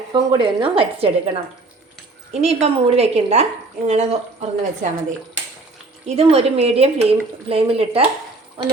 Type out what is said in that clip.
അല്പം കൂടി ഒന്ന് വറ്റിച്ചെടുക്കണം. ഇനിയിപ്പം മൂടി വെക്കണ്ട, ഇങ്ങനെ തുറന്ന് വെച്ചാൽ മതി. ഇതും ഒരു മീഡിയം ഫ്ലെയിമിലിട്ട് ഒന്ന്.